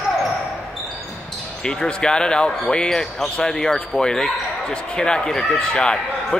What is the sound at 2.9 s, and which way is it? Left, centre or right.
Speech, centre.